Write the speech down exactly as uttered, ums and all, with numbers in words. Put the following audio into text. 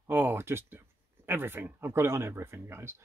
Oh, just everything. I've got it on everything, guys.